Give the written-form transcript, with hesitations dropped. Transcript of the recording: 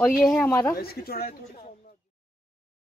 और ये है हमारा। इसकी चौड़ाई थोड़ी।